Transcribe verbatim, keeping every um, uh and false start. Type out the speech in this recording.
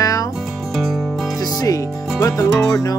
Now to see, but the Lord knows.